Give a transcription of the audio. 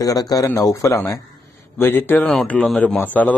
കടക്കാരൻ നൗഫലാണ്. വെജിറ്റേറിയൻ ഹോട്ടലിൽ വന്നൊരു മസാല.